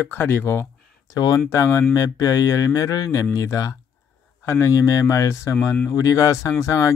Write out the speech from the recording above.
역할이고 좋은 땅은 몇 배의 열매를 냅니다. 하느님의 말씀은 우리가 상상하기